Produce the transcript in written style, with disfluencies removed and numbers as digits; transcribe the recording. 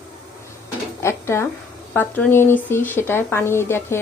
একটা পাত্র নিয়ে নিছি, সেটায় পানি দেখে।